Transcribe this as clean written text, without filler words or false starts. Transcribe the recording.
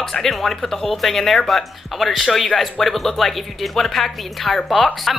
I didn't want to put the whole thing in there, but I wanted to show you guys what it would look like if you did want to pack the entire box. I'm